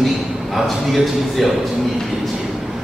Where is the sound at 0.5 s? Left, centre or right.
Centre.